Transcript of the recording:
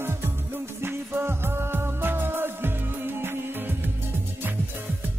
ꯅꯨꯡꯁꯤꯕ ꯑꯃꯒꯤ꯫